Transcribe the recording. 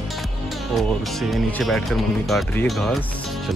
और उससे नीचे बैठकर मम्मी काट रही है घास।